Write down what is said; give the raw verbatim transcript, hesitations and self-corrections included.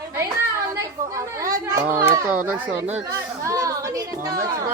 Ayun na, next naman. Oh, ito, next, oh, next. Oh, next.